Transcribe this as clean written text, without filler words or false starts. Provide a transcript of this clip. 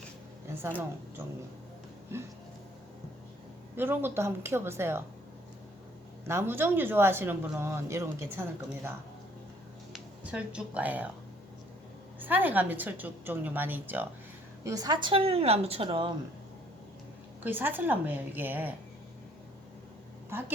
연산홍 종류. 이런 것도 한번 키워보세요. 나무 종류 좋아하시는 분은 이런 거 괜찮을 겁니다. 철쭉과예요. 산에 가면 철쭉 종류 많이 있죠. 이거 사철나무처럼 거의 사철나무예요, 이게. 밖에.